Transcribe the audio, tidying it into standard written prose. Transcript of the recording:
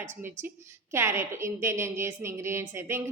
పచ్చిమిర్చి, క్యారెట్. ఇంతే నేను చేసిన ఇంగ్రీడియంట్స్ అయితే. ఇంక.